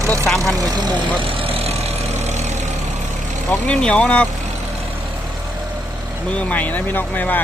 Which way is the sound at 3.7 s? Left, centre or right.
Left.